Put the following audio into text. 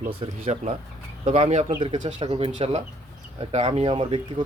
লসের হিসাব না। তবে আমি আপনাদেরকে চেষ্টা করবো ইনশাল্লাহ একটা আমি আমার ব্যক্তিগত।